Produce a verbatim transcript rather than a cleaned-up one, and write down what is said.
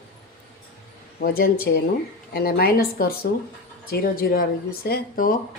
વજન છે એનું, એને માઇનસ કરશું. જીરો જીરો આવી ગયું છે તો.